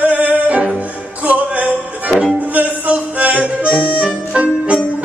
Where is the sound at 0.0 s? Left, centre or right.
Right.